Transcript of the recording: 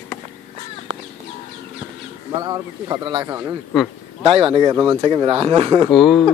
मलाई अर्को के खतरा लाग्छ भने नि, दाइ भनेको हेर्नु मन छ क्या मेरो आफ्नो।